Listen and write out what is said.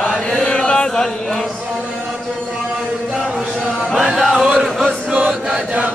وسلم. من له الحسن.